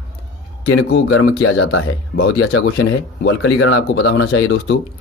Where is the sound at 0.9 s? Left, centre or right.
Left.